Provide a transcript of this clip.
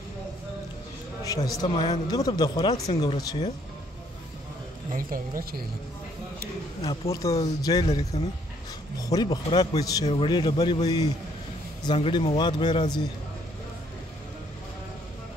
ښایسته ماهیان دي. دغه ته به د خوراک څنګه ورچوي؟ هلته ورچوي. پورته ځای لري که نه، خوري به خوراک به یې چې وړې ډبرې به یي، ځانګړي مواد به یې راځي.